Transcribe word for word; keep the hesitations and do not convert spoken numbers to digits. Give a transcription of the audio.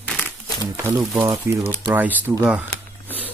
ꯑꯩꯅ ꯈꯜꯂꯨꯕ ꯄꯤꯔꯤꯕ ꯄ꯭ꯔꯥꯏꯁꯇꯨꯒ꯫